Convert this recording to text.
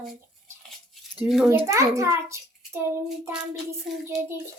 Düğün Ya da oyuncakları. takipçilerimden birisini görür.